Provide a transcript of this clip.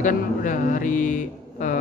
Kan udah hari.